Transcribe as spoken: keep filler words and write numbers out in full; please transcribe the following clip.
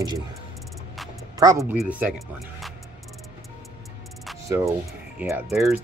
Engine. Probably the second one. So yeah, there's